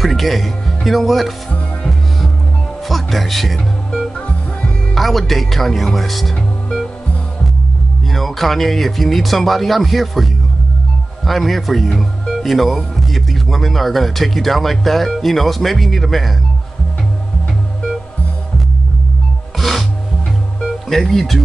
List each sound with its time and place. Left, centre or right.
0.0 s speech: centre
2.9 s speech: centre
4.3 s music: left
4.9 s speech: centre
8.1 s speech: centre
11.9 s music: centre
12.4 s speech: centre
19.6 s filing: centre
20.6 s music: centre